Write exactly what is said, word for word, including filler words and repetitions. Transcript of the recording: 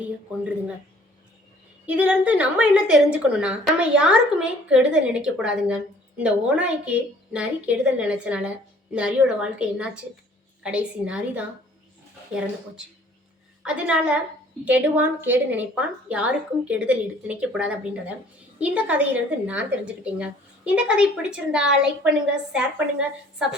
கொன்றுதுங்க. இதுல இருந்து நம்ம என்ன தெரிஞ்சுக்கணும்னா, நம்ம யாருக்குமே கெடுதல் நினைக்க கூடாதுங்க. இந்த ஓநாய்க்கு நரி கெடுதல் நினைச்சனால நரியோட வாழ்க்கை என்னாச்சு? கடைசி நரி தான் இறந்து போச்சு. அதனால கெடுவான் கேடு நினைப்பான், யாருக்கும் கெடுதல் நினைக்கக்கூடாது அப்படின்றத இந்த கதையிலிருந்து நான் தெரிஞ்சுக்கிட்டேங்க. இந்த கதை பிடிச்சிருந்தா லைக் பண்ணுங்க, ஷேர் பண்ணுங்க, சப்ஸ்கிரைப்.